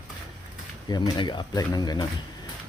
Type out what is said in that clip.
Kaya may nag-apply ng ganun.